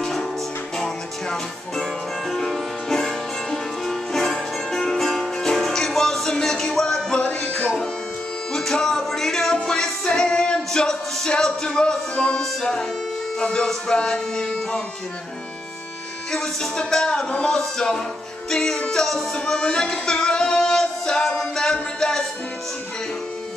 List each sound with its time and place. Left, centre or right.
0.0 s music: centre
7.2 s music: left
8.5 s music: centre
13.4 s speech: centre
16.3 s speech: centre
19.3 s music: centre